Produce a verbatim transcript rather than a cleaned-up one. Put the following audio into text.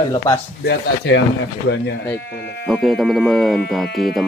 Dilepas. Lihat aja yang F dua-nya. Baik, teman-teman. Oke teman-teman, bagi teman